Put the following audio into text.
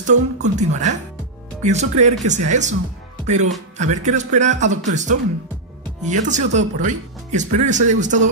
Stone continuará. Pienso creer que sea eso, pero a ver qué le espera a Doctor Stone. Y esto ha sido todo por hoy. Espero les haya gustado.